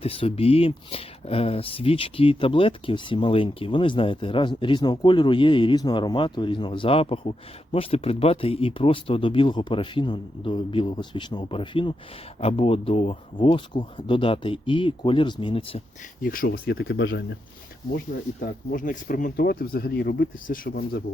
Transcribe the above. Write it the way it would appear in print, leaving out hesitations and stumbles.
Собі свічки, таблетки, всі маленькі, вони, знаєте, різного кольору є і різного аромату, різного запаху. Можете придбати і просто до білого парафіну, до білого свічного парафіну або до воску додати, і колір зміниться, якщо у вас є таке бажання. Можна і так, можна експериментувати взагалі і робити все, що вам завгодно.